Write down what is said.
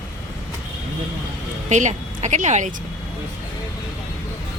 પહેલા આ કેટલા વાળી છે?